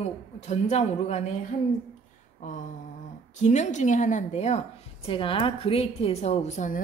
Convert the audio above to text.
전장 오르간의 한 기능 중에 하나인데요. 제가 그레이트에서 우선은.